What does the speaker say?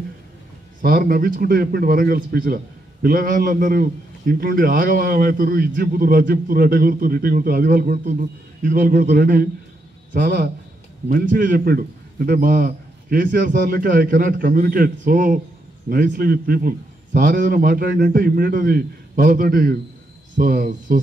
Sir నవ్వించుకుంటూ చెప్పిండు వరంగల్ స్పీచ్లో, పిల్లగాళ్ళందరూ ఇంట్లోండి ఆగమాగమవుతారు, ఇది చింపుతురు, అది చింపుతురు, అటే కొడుతురు, ఇటే కొడుతురు, అది వాళ్ళు కొడుతున్నారు, ఇది వాళ్ళు కొడుతురు అని చాలా మంచిగా చెప్పిండు. అంటే మా కేసీఆర్ సార్ లెక్క I cannot communicate so nicely with people. Sir ఏదైనా మాట్లాడిందంటే ఇమ్మీడియట్ అది వాళ్ళతోటి.